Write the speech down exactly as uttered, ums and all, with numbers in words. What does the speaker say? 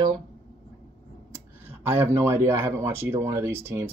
I have no idea. I haven't watched either one of these teams.